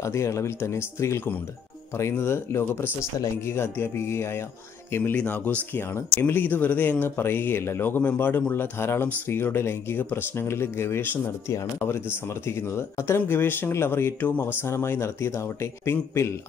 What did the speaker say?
അതേ അളവിൽ തന്നെ സ്ത്രീകൾക്കുമുണ്ട്. പറയുന്നത് ലോകപ്രശസ്ത ലൈംഗിക അധ്യാപികയായ എമിലി നാഗോസ്കിയാണ്. എമിലി ഇത് വെറുതെ അങ്ങ് പറയുകയല്ല. ലോകമെമ്പാടുമുള്ള ധാരാളം സ്ത്രീകളുടെ ലൈംഗിക പ്രശ്നങ്ങളിൽ ഗവേഷണം നടത്തിയാണ് അവർ ഇത് സമർത്ഥിക്കുന്നത്. അത്തരം ഗവേഷണങ്ങളിൽ അവർ ഏറ്റവും അവസാനമായി നടത്തിയതാവട്ടെ പിങ്ക് പിൽ.